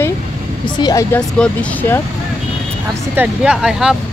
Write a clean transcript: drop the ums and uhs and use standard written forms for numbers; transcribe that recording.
You see, I just got this chair. I'm seated here. I have